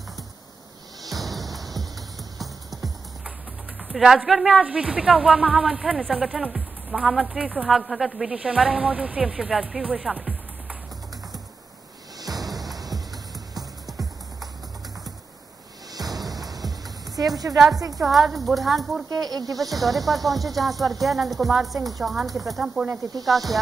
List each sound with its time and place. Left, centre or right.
1.2 s music: centre
3.9 s speech: centre
9.2 s speech: centre
12.2 s music: right
15.9 s music: right
17.7 s a woman's voice: right
18.0 s speech: centre
19.0 s speech: right
19.5 s speech: centre